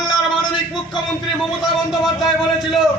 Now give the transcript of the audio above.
বাংলার মানবিক মুখ্যমন্ত্রী মমতা বন্দ্যোপাধ্যায় বলেছিল।